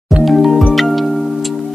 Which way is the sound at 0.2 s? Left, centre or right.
Centre.